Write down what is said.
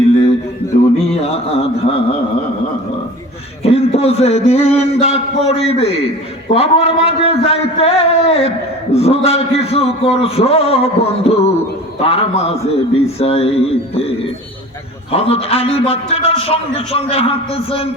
দুনিয়া আধার, কিন্তু যেদিন ডাক পড়িবে কবর মাঝে যাইতে, জোগাড় কিছু করছো বন্ধু তার মাঝে বিছাইতে। হযরত আলী বাচ্চাটার সঙ্গে সঙ্গে হাঁটতেছেন।